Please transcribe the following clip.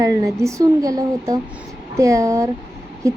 दिसून गेलं होतं. तर.